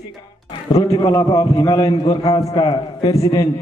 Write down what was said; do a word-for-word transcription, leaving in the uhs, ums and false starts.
Rotary club of Himalayan गोर्खाजका president.